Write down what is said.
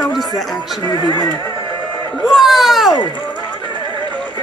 This is an action movie when... Whoa!